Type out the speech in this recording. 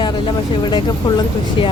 അറിയില്ല, പക്ഷേ ഇവിടെയൊക്കെ ഫുള്ളും കൃഷിയാണ്.